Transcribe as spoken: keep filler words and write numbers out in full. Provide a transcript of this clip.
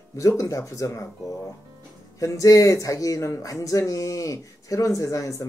무조건 다 부정하고 현재 자기는 완전히 새로운 세상에서.